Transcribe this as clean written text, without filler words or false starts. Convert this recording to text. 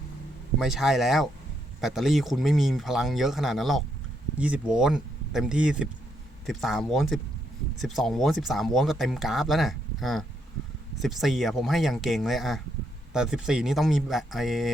ไม่ใช่แล้ว แบตเตอรี่คุณไม่มีพลังเยอะขนาดนั้นหรอก 20 โวลต์เต็มที่ 10 13 โวลต์10 12 โวลต์13 โวลต์ก็เต็มกราฟแล้วนะ14อ่ะผมให้อย่างเก่งเลยอ่ะ แต่ 14 นี้ต้องมีแบบไอ